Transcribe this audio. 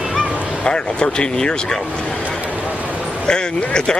I don't know, 13 years ago. And at the